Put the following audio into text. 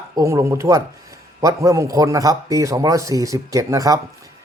องค์หลวงปู่ทวด วัดห้วยมงคลนะครับ ปี2547นะครับ